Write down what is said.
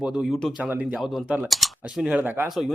YouTube channel ಇಂದ ಯಾವುದು ಅಂತ ಅಶ್ವಿನ್ ಹೇಳಿದಾಗ, ಸೊ.